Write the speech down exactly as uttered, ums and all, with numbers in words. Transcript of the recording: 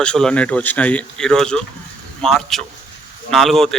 పశువులు అనేటివి వచ్చినాయి. ఈరోజు మార్చు నాలుగవ తేదీ.